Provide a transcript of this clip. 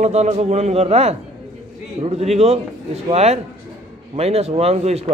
तलको गुणन गर्दा √3को स्क्वायर माइनस 1को स्क्वायर।